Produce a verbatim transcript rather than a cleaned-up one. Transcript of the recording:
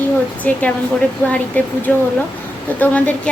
হচ্ছে, কেমন করে হাঁড়িতে পুজো হলো। তো তোমাদেরকে।